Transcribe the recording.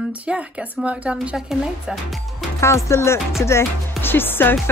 yeah, get some work done and check in later. How's the look today? She's so